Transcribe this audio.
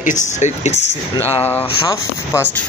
It's half past.